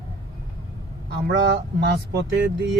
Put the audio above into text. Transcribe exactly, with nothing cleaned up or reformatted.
আমরা মাঝপথে দিয়ে।